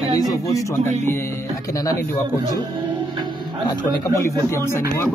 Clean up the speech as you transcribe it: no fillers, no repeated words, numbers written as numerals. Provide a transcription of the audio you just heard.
Hizo votes tuangalie akina nani ndio wako juu. Tuone kama ulivotia msanii wako.